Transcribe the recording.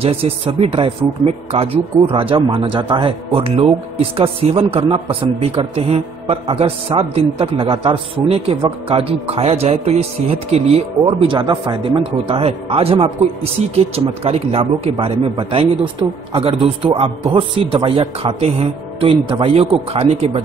जैसे सभी dry fruit में काजू को राजा माना जाता है और लोग इसका सेवन करना पसंद भी करते हैं। पर अगर 7 दिन तक लगातार सोने के वक्त काजू खाया जाए तो ये सेहत के लिए और भी ज्यादा फायदेमंद होता है। आज हम आपको इसी के चमत्कारिक लाभों के बारे में बताएंगे दोस्तों। अगर दोस्तों आप बहुत सी दवाइयाँ खाते हैं तो इन दवाइयों को खाने के बजाय